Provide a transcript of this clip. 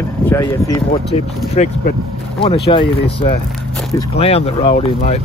Show you a few more tips and tricks, but I want to show you this clown that rolled in late.